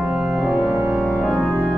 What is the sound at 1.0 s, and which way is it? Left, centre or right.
Organ, left.